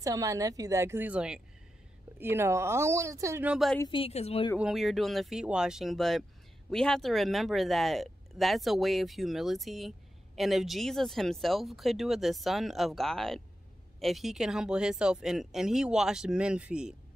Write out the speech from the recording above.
Tell my nephew that because he's like, you know, I don't want to touch nobody's feet because when we were doing the feet washing. But we have to remember that that's a way of humility. And if Jesus himself could do it, the Son of God, if he can humble himself and he washed men's feet.